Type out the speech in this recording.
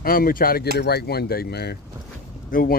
I'm gonna try to get it right one day, man. No one.